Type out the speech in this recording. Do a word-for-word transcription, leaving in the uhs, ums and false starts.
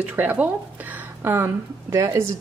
Travel. Um, that is